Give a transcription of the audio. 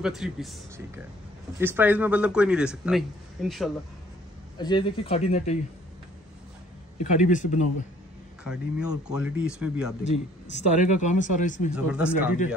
का 3 पीस। ठीक है, इस प्राइस में मतलब कोई नहीं दे सकता। नहीं इंशाल्लाह। ये देखिए खाड़ी नेट है, ये खाड़ी बेस पे बना हुआ है, खाड़ी में, और क्वालिटी इसमें भी आप देखिए जी, सितारे का काम है सारा इसमें, जबरदस्त काम किया।